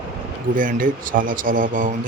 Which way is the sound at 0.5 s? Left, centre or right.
Right.